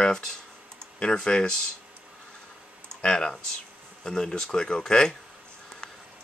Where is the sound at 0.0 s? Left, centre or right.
Centre.